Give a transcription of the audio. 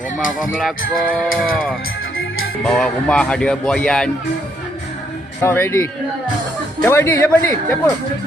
Rumah orang Melaka. Bawah rumah ada buayan. Oh, ready. Siapa ni? Siapa ni? Siapa?